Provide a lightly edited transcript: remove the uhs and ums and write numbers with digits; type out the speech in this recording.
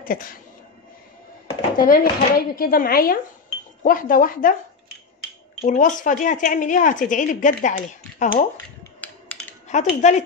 تدخل. تمام يا حبايبي كده معايا واحدة واحدة، والوصفه دي هتعمل إيه؟ هتدعي لي بجد عليها اهو. هتفضلي.